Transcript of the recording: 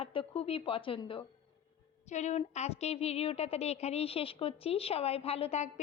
তো খুবই পছন্দ। চলুন আজকের ভিডিওটা তাহলে এখানেই শেষ করছি। সবাই ভালো থাকবে।